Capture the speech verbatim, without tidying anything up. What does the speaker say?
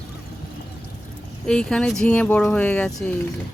এইখানে ঝিঙে বড় হয়ে গেছে, এই যে।